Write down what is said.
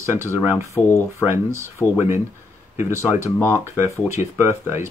Centres around four friends, four women, who've decided to mark their 40th birthdays.